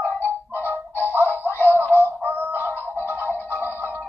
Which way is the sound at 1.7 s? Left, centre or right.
Right.